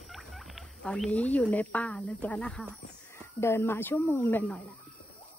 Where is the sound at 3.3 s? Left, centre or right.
Left.